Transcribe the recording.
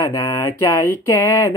なきゃいけ。